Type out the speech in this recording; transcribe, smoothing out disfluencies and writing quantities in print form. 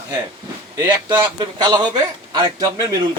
হ্যাঁ, এই একটা আপনার কালার হবে আর একটা আপনার মেরুন।